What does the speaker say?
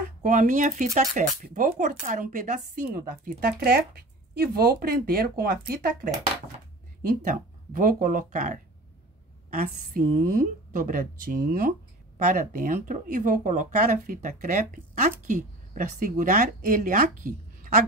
Com a minha fita crepe. Vou cortar um pedacinho da fita crepe e vou prender com a fita crepe. Então, vou colocar assim, dobradinho, para dentro e vou colocar a fita crepe aqui, para segurar ele aqui.